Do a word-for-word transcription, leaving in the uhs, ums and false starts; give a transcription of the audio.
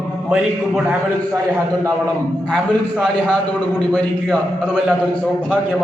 മരിക്കുമ്പോൾ അമലുൽ സാലിഹാത്ത് ഉണ്ടാവണം. അമലുൽ സാലിഹാത്തോടു കൂടി മരിക്കുക, അത് വല്ലാത്തൊരു സൗഭാഗ്യമാണ്.